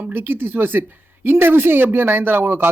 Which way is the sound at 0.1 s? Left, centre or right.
Right.